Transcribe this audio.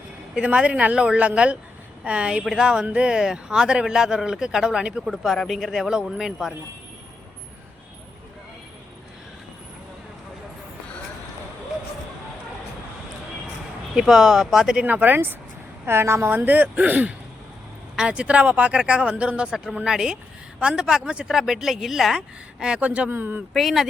இது மாதிரி நல்ல உள்ளங்கள் இப்படி தான் வந்து ஆதரவு இல்லாதவர்களுக்கு கடவுள் அனுப்பி கொடுப்பார் அப்படிங்கிறது எவ்வளோ உண்மைன்னு பாருங்கள். இப்போ பார்த்துட்டிங்கன்னா ஃப்ரெண்ட்ஸ், நாம் வந்து சித்ராவை பார்க்குறக்காக வந்திருந்தோம் சற்று முன்னாடி. வந்து பார்க்கும்போது சித்ரா பெட்டில் இல்லை, கொஞ்சம் பெயின்.